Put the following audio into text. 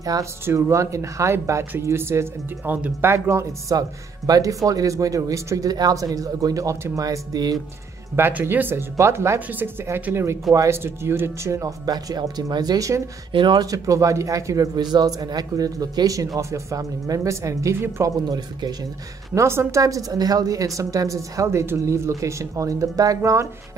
Apps to run in high battery usage on the background itself. By default, it is going to restrict the apps and it is going to optimize the battery usage, but Life360 actually requires you to turn off battery optimization in order to provide the accurate results and accurate location of your family members and give you proper notifications. Now sometimes it's unhealthy and sometimes it's healthy to leave location on in the background.